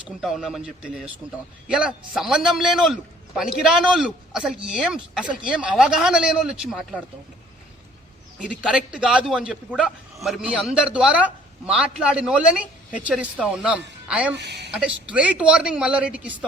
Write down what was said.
చేసుకుంటా ఉన్నామని చెప్పి తెలియజేసుకుంటాం. ఇలా సంబంధం లేనోళ్ళు, పనికిరానోళ్ళు, అసలు ఏం అవగాహన లేనోళ్ళు వచ్చి మాట్లాడుతూ ఉన్నారు. ఇది కరెక్ట్ కాదు అని చెప్పి కూడా మరి మీ అందరి ద్వారా మాట్లాడినోళ్ళని హెచ్చరిస్తా ఉన్నాం. అంటే స్ట్రైట్ వార్నింగ్ మల్లారెడ్డికి ఇస్తా.